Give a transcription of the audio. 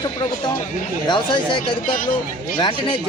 ప్రభుత్వం, వ్యవసాయ శాఖ అధికారులు వెంటనే.